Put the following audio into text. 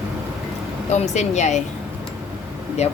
ต้มเส้นใหญ่ เดี๋ยว